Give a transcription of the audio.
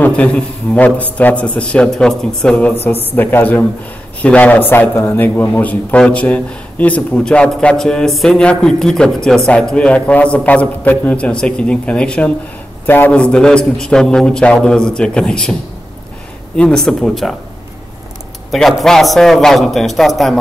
Имате моята ситуация с shared hosting server с, да кажем, 1000 сайта на него, може и повече. И се получава така, че все някой клика по тия сайтове и ако аз запазя по 5 минути на всеки един connection, трябва да заделя изключително много чайлдове за тия connection. И не се получава. Така, това са важните неща с.